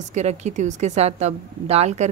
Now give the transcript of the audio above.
के रखी थी उसके साथ अब डाल कर।